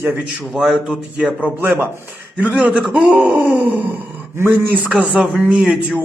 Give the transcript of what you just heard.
Я відчуваю, тут є проблема. І людина така: "О, мені сказав медіум.